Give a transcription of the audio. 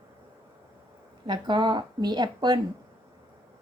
แล้วก็มีแอปเปิล